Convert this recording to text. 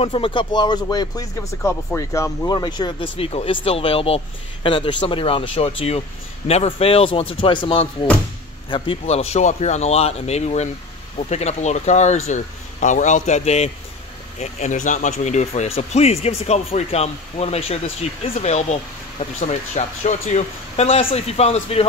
From a couple hours away, please give us a call before you come. We want to make sure that this vehicle is still available and that there's somebody around to show it to you. Never fails. Once or twice a month, we'll have people that'll show up here on the lot, and maybe we're picking up a load of cars, or we're out that day, and there's not much we can do it for you. So please give us a call before you come. We want to make sure this Jeep is available, that there's somebody at the shop to show it to you. And lastly, if you found this video